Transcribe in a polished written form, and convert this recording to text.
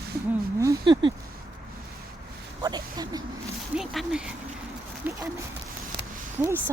โอ้ นี่อันหนึ่ง นี่อันหนึ่ง นี่อันหนึ่ง นี่ส